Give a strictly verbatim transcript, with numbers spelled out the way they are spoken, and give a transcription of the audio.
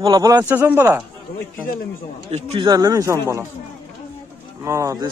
Bular, bular necha so'm bular? Bular ikki yuz ellik ming so'm. ikki yuz ellik ming so'm bular. Молодец.